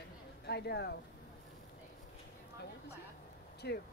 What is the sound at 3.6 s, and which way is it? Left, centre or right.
Speech, left.